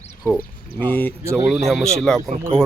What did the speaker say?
हो, मी जवळून ह्या म्हशीला आपण कव्हर.